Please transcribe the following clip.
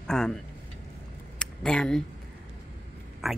Then I